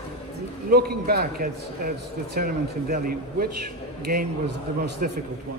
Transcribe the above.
Looking back at the tournament in Delhi, which game was the most difficult one?